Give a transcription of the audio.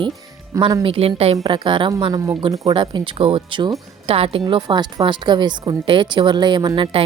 మనం మిగిలిన టైం ప్రకారం మనం ముగ్గును కూడా పెంచుకోవచ్చు. స్టార్టింగ్లో ఫాస్ట్ ఫాస్ట్గా వేసుకుంటే చివరిలో ఏమన్నా టైం.